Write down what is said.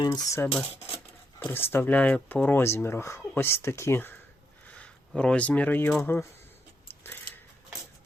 Він з себе представляє по розмірах. Ось такі розміри його.